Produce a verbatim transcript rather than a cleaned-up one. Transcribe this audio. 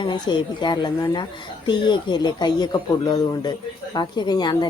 അങ്ങനെ ചെയ്യിപ്പിക്കാറില്ല. എന്ന് പറഞ്ഞാൽ തീയൊക്കെ അല്ലേ, കൈയൊക്കെ പൊള്ളും. അതുകൊണ്ട് ബാക്കിയൊക്കെ ഞാൻ തന്നെ.